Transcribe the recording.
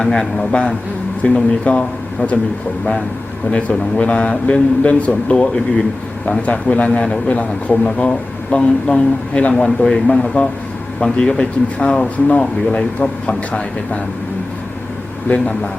งานของเราบ้าง ซึ่งตรงนี้ก็จะมีผลบ้างแต่ในส่วนของเวลาเรื่องส่วนตัวอื่นๆ หลังจากเวลางานหรือเวลาสังคมเราก็ต้องให้รางวัลตัวเองบ้างแล้วก็บางทีก็ไปกินข้าวข้างนอกหรืออะไรก็ผ่อนคลายไปตาม เรื่องตามราว